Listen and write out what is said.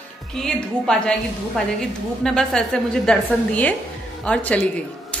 कि धूप आ जाएगी, धूप आ जाएगी। धूप ने बस ऐसे मुझे दर्शन दिए और चली गई।